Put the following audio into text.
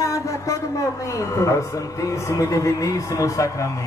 A todo momento. Ao Santíssimo e Diviníssimo Sacramento.